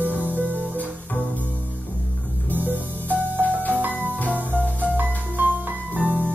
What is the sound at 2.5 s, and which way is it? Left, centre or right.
Music, right.